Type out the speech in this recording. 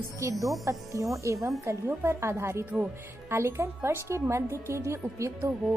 उसके दो पत्तियों एवं कलियों पर आधारित हो। आलेखन फर्श के मध्य के लिए उपयुक्त हो।